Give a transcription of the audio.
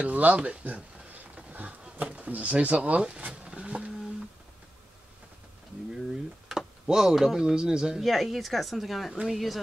Love it. Does it say something on it? You may read it. Whoa, don't be losing his hat. Yeah, he's got something on it. Let me use a.